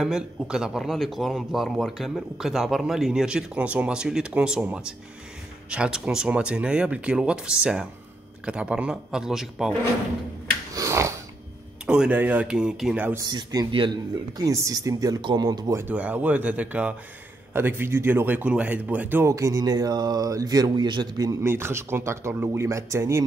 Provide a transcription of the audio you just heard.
كامل، وكتعبرنا les courants د l'armoire كامل، وكتعبرنا l'énergie de consommation اللي تكونسومات، شحال تكونسومات هنايا بالكيلووات في الساعة، كتعبرنا هاد logic power. وهنايا كاين عاود ال système ديال، كاين ال système ديال ال commande بوحدو عاود، هذاك فيديو ديالو غيكون واحد بوحدو. كاين هنايا ال verrouillage بين ما يدخلش ال contacteur الاولي مع الثاني.